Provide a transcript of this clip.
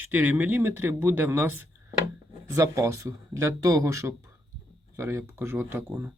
4 мм буде в нас запасу. Для того, щоб. Зараз я покажу отак воно.